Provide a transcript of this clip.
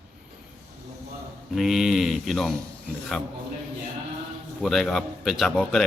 นี่พี่น้องนะครับ ผู้ใดก็เอาไปจับเอาก็ได้